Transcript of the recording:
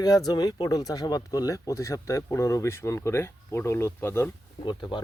বিঘা জমি পটল চাষাবাদ করলে প্রতি সপ্তাহে 15-20 মণ করে পটল উৎপাদন করতে পারবে।